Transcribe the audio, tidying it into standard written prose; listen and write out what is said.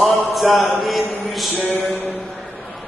تحویل می‌شه.